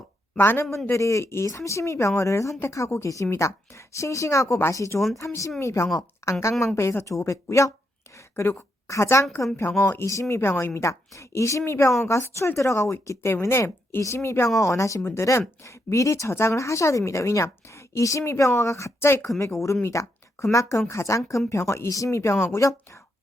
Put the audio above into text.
많은 분들이 이 32병어를 선택하고 계십니다. 싱싱하고 맛이 좋은 32병어 안강망배에서 조업했고요. 그리고 가장 큰 병어 22병어입니다. 22병어가 수출 들어가고 있기 때문에 22병어 원하신 분들은 미리 저장을 하셔야 됩니다. 왜냐? 22병어가 갑자기 금액이 오릅니다. 그만큼 가장 큰 병어 22병어고요.